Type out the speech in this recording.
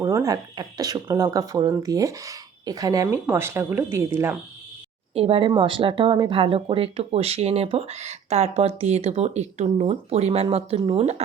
ফোড়ন আর একটা শুকনো লঙ্কা ফোড়ন দিয়ে এখানে আমি মশলাগুলো দিয়ে দিলাম। এবারে মশলাটাও আমি ভালো করে একটু কষিয়ে নেব। তারপর দিয়ে দেবো একটু নুন, পরিমাণ মতো নুন।